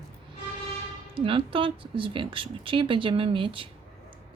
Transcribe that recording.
No to zwiększmy, czyli będziemy mieć.